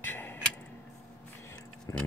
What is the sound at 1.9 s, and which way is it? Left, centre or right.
Tick-tock, left.